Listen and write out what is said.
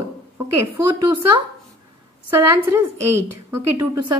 Okay, 4 2s are, so the answer is 8. Okay, 2 2s are.